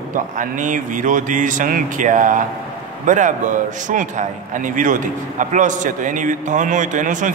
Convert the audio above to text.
તો આની વિરોધી સંખ્યા બરાબર શું થાય? આની વિરોધી, આ પ્લસ છે તો એની ધન હોય તો એનું શું?